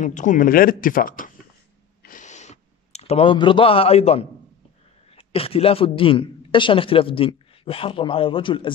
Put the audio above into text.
تكون من غير اتفاق. طبعا برضاها أيضا اختلاف الدين. إيش يعني اختلاف الدين؟ يحرم على الرجل.